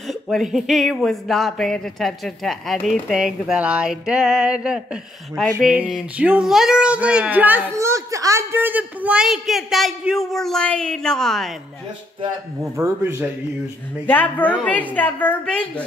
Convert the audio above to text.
When he was not paying attention to anything that I did. Which means you literally just looked under the blanket that you were laying on. Just that verbiage that you used makes that verbiage.